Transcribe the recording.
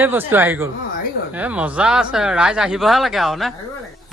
বস্তু আহি গ'ল। আহি গ'ল। এ মজা আছে, ৰাইজ আহিবহে লাগে আৰু নে? আহিব লাগে।